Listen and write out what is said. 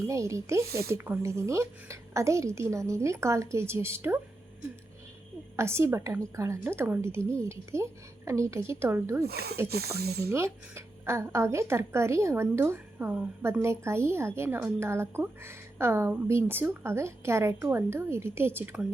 ಈ ರೀತಿ ಎತ್ತಿಟ್ಕೊಂಡಿದ್ದೀನಿ. ಅದೇ ರೀತಿ ನಾನಿಲ್ಲಿ 1/4 kgಯಷ್ಟು ಹಸಿ ಬಟಾಣಿ ಕಾಳನ್ನು ತೊಗೊಂಡಿದ್ದೀನಿ. ಈ ರೀತಿ ನೀಟಾಗಿ ತೊಳೆದು ಎತ್ತಿಟ್ಕೊಂಡಿದ್ದೀನಿ. ಹಾಗೆ ತರಕಾರಿ ಒಂದು ಬದನೆಕಾಯಿ, ಹಾಗೆ ಒಂದು 4 ಬೀನ್ಸು, ಹಾಗೆ ಕ್ಯಾರೆಟು ಒಂದು ಈ ರೀತಿ ಹೆಚ್ಚಿಟ್ಕೊಂಡಿದ್ದೀನಿ.